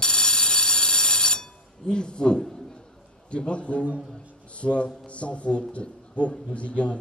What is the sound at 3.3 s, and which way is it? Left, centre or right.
A man's voice, left.